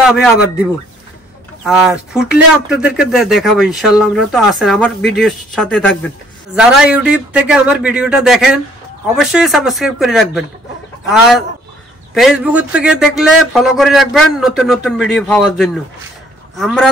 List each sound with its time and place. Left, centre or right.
0.0 s speech: centre